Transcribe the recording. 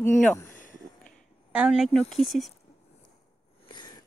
No. I don't like no kisses.